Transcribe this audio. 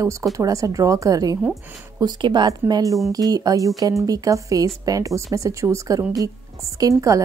उसको थोड़ा सा ड्रॉ कर रही हूँ। उसके बाद मैं लूँगी UCanBe का फेस पेंट, उसमें से चूज़ करूँगी स्किन कलर।